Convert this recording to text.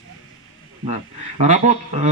Да.